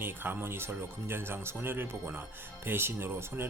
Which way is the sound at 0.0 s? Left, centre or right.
Right.